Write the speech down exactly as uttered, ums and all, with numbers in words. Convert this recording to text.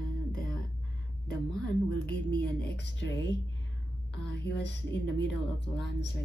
The, the man will give me an X-ray. Uh, he was in the middle of lunch.